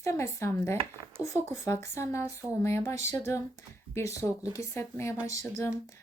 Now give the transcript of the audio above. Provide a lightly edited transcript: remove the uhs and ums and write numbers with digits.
İstemesem de ufak ufak senden soğumaya başladım. Bir soğukluk hissetmeye başladım.